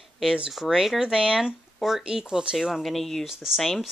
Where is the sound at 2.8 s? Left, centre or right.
Centre.